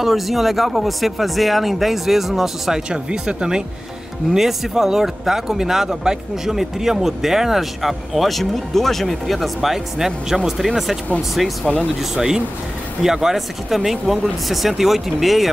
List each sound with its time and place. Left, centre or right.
0.0 s speech: centre
2.9 s speech: centre
12.0 s speech: centre